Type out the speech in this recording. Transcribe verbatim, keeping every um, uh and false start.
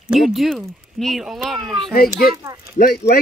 You do need a lot more sauce. Hey, get like, like.